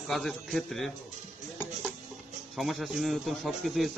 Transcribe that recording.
কাজের ক্ষেত্রে সমস্যা চিহ্নিত সব কিছুই।